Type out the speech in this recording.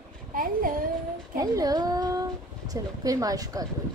Hello hello, चलो फिर माशुका।